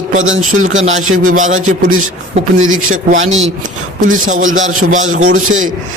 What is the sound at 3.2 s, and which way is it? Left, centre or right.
A man's voice, right.